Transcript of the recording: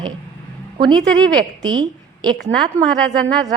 कुणीतरी व्यक्ती एकनाथ महाराजांना.